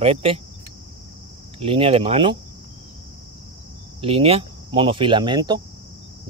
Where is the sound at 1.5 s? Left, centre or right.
Centre.